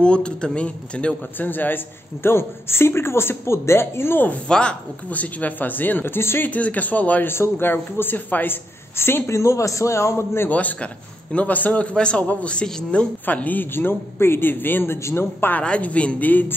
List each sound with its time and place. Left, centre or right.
0.0 s a man's voice: centre
1.5 s a woman's voice: left
4.5 s speech: centre; by 6.5 s left
6.5 s speech: left
7.3 s a woman's voice: left
10.5 s a man's voice: left
13.2 s a woman's voice: left
15.5 s speech: centre